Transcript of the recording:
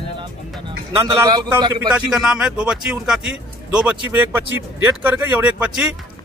नंदलाल गुप्ता उनके पिताजी का नाम है। दो बच्ची उनका थी, दो बच्ची में एक बच्ची डेथ कर गई और एक बच्ची।